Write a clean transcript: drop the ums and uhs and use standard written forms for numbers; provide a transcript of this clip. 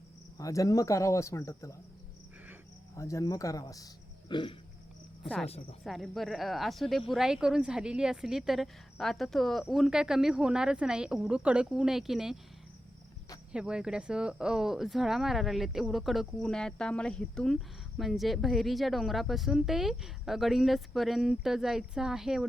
हा जन्म कारावास म्हणतात त्याला, हा जन्म कारावास असं चालेल. असतं तो. चालेल, बरं, असू दे. बुराई करून झालेली असली तर आता तो ऊन काय कमी होणारच नाही. एवढं कडक ऊन आहे की नाही. हे बघा, इकडे असं झळा मारायला लागलेत, एवढं कडक ऊन आहे. आता आम्हाला इथून म्हणजे भैरीच्या डोंगरापासून ते गडहिंग्लजपर्यंत जायचं आहे.